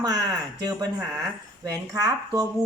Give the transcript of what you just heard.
มาเจอปัญหาแหวนครับตัว